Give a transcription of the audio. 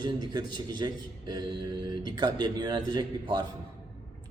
Dikkati çekecek, dikkatlerini yöneltecek bir parfüm.